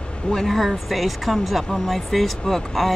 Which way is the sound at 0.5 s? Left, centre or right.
Centre.